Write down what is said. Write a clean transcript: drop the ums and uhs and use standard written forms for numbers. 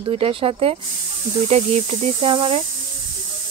দুইটার সাথে দুইটা গিফট দিছে আমারে।